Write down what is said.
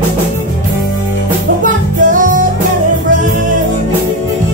What good can it bring?